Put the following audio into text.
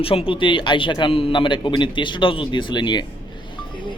সম্প্রতি আয়েশা খান নামের এক অভিনেত্রী স্ট্যাটাসও দিয়েছিল নিয়ে।